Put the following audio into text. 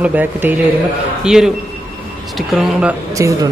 Back tail വരുമ്പോൾ ഈ ഒരു സ്റ്റിക്കറും കൂടെ ചെയ്തിട്ടുണ്ട്.